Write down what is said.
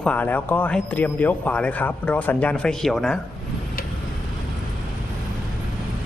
ขวาแล้วก็ให้เตรียมเลี้ยวขวาเลยครับ รอสัญญาณไฟเขียวนะ